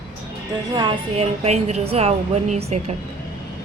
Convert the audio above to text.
તો જો આ છે એનું પાંજરું, જો આવું બન્યું છે કંઈક.